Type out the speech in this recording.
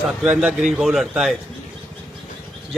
सातव्यांदा Girish Bhau लढतायत.